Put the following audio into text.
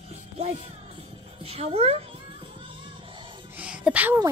Like, power? The power went.